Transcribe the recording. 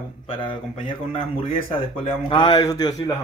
Para acompañar con una hamburguesa, después le vamos a... Ah, eso te iba a decir, las